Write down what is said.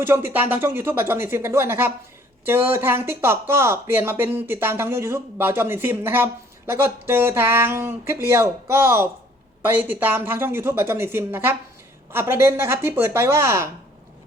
ผู้ชมติดตามทางช่อง YouTube บ่าวจอมเน็ตซิมกันด้วยนะครับ เจอทาง TikTok ก็เปลี่ยนมาเป็นติดตามทางช่อง YouTube บ่าวจอมเน็ตซิมนะครับ แล้วก็เจอทางคลิปเรียวก็ ไปติดตามทางช่อง YouTube บ่าวจอมเน็ตซิมนะครับ ประเด็นนะครับที่เปิดไปว่า